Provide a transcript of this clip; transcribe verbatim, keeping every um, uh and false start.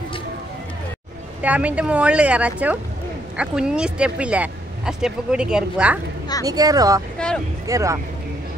ഡാമിന്റെ മുകളിൽ കയറാച്ചോ? ആ കുഞ്ഞി സ്റ്റെപ്പില്ലേ, ആ സ്റ്റെപ്പ് കൂടി കയറി പോവാ. നീ കയറുവോ? കയറുവോ?